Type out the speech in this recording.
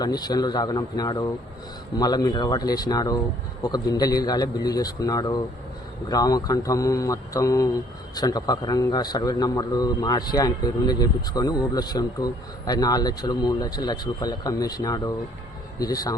అన్ని చేనులు సాగనంపినాడు. మళ్ళీ మినరల్ వాటర్ వేసినాడు. ఒక బిందె నీళ్ళు కాలే బిల్లు చేసుకున్నాడు. గ్రామ కంఠము మొత్తం సెంట ప్రకారంగా సర్వే నంబర్లు మార్చి ఆయన పేరు మీద చేపించుకొని ఊర్లో సెంటు అది 4 లక్షలు 3 లక్షలు 1,00,000 రూపాయలకు అమ్మేసినాడు. ఇది.